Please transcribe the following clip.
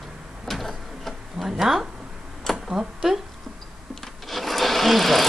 Voilà. Hop. Et voilà.